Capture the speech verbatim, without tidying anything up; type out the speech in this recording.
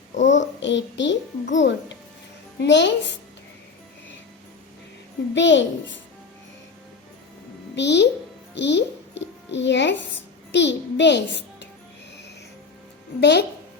O A T goat. Nest, best, B E S T best. Bake.